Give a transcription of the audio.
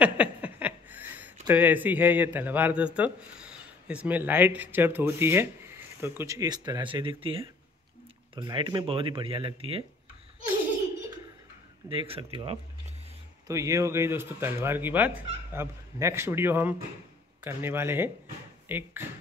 तो ऐसी है ये तलवार दोस्तों। इसमें लाइट जब होती है तो कुछ इस तरह से दिखती है, तो लाइट में बहुत ही बढ़िया लगती है, देख सकते हो आप। तो ये हो गई दोस्तों तलवार की बात। अब नेक्स्ट वीडियो हम करने वाले हैं एक।